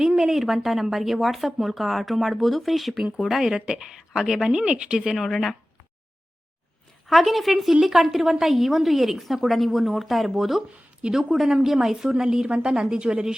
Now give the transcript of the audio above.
Screen ಮೇಲೆ ಇರುವಂಥ ನಂಬರ್ಗೆ ವಾಟ್ಸಪ್ ಮೂಲಕ ಆರ್ಡ್ರ್ ಮಾಡ್ಬೋದು. ಫ್ರೀ ಶಿಪ್ಪಿಂಗ್ ಕೂಡ ಇರುತ್ತೆ. ಹಾಗೆ ಬನ್ನಿ, ನೆಕ್ಸ್ಟ್ ಡಿಸೈನ್ ನೋಡೋಣ. ಹಾಗೆಯೇ ಫ್ರೆಂಡ್ಸ್, ಇಲ್ಲಿ ಕಾಣ್ತಿರುವಂಥ ಈ ಒಂದು ಇಯರಿಂಗ್ಸ್ನ ಕೂಡ ನೀವು ನೋಡ್ತಾ ಇರ್ಬೋದು. ಇದು ಕೂಡ ನಮಗೆ ಮೈಸೂರಿನಲ್ಲಿ ಇರುವಂಥ ನಂದಿ ಜ್ಯುವೆಲರಿ.